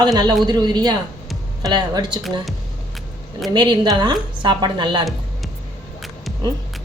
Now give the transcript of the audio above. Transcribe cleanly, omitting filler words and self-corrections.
அதை நல்லா உதிரி உதிரியாக நல்லா வடிச்சுக்குங்க. இந்தமாரி இருந்தால் தான் சாப்பாடு நல்லாயிருக்கும்.